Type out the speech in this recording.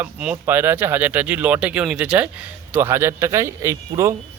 মোট পায়রা আছে 1000 টাকা। যদি লটে কেউ নিতে চায় তো 1000 টাকায় এই পুরো।